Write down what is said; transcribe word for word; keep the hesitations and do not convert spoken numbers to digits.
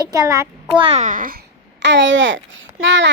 อกลักษณ์กว่า อะไรแบบน่ารัก